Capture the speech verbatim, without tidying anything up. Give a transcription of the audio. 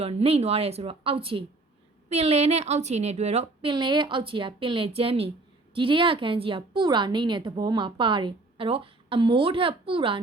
တော့နှိမ့်သွားတယ်ဆိုတော့အောက်ခြေပင်လယ်နဲ့အောက်ခြေနဲ့တွေ့တော့ပင်လယ်ရဲ့အောက်ခြေကပင်လယ်ကြမ်းပြင်ဒီထဲကခန်းကြီးကပုတာနှိမ့်တဲ့သဘောမှာပါတယ်။အဲ့တော့အမိုးထက်ပုတာ။